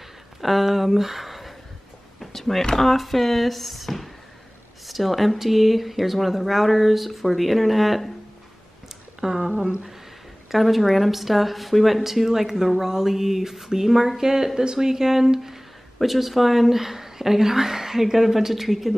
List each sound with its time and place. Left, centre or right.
0.4 s speech: centre
2.1 s a sound: centre
2.7 s speech: centre
9.2 s speech: right
10.5 s speech: centre
12.6 s speech: centre